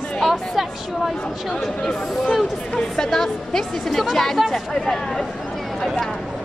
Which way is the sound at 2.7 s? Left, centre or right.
Centre.